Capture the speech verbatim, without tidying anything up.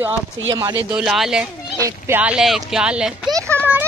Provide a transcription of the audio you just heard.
आप ये हमारे दो लाल है, एक प्याल है, एक प्याल है। देख हमारे।